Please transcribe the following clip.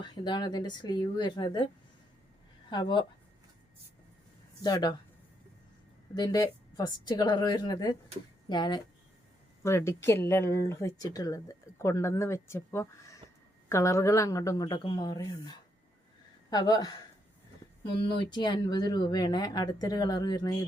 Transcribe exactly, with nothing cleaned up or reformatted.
ഇതാണ് ഇതിന്റെ സ്ലീവ് വരുന്നത്. അപ്പോൾ ഇതാട്ടോ ഇതിന്റെ ഫസ്റ്റ് കളർ വരുന്നത്. ഞാൻ റെഡിക്കല്ല വെച്ചിട്ടുള്ളത്, കൊണ്ടുവന്ന് വെച്ചപ്പോൾ കളറുകൾ അങ്ങോട്ടും ഇങ്ങോട്ടൊക്കെ മാറിയാണ്. അപ്പോൾ മുന്നൂറ്റി അൻപത് രൂപയാണ്. അടുത്തൊരു കളർ വരുന്നത്.